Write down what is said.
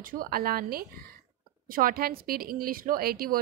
అలానే short hand speed ఇంగ్లీష్లో 80.